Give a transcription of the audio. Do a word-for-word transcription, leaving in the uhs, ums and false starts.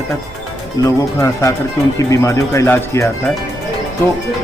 तक लोगों को हंसा करके उनकी बीमारियों का इलाज किया जाता है। तो।